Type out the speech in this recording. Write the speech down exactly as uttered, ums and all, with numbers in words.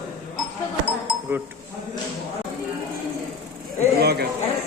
Good. Blogger.